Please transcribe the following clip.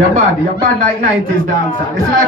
You're bad like 90s dancer. It's like